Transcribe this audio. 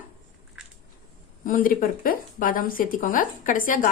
முந்திரி பருப்பு, பாதாம் சேர்த்திக்கோங்க. கடைசியாக.